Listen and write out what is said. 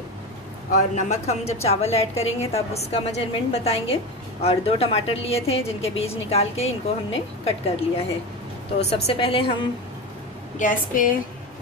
और नमक हम जब चावल ऐड करेंगे तब उसका मेजरमेंट बताएंगे। और 2 टमाटर लिए थे जिनके बीज निकाल के इनको हमने कट कर लिया है। तो सबसे पहले हम गैस पे